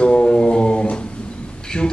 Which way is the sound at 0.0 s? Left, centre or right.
Left.